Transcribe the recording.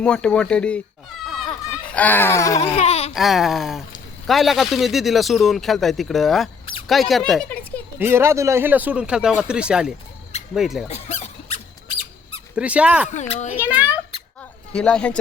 मोठे मोठे डी. आ, आ. काय लागा तुम्ही दीदीला सोडून खेळताय तिकडं, आ? काय करताय? ही राधूला हिला सोडून खेळताय बघा. त्रिशा आली, बघितलं का त्रिशा? हिला ह्यांच्या.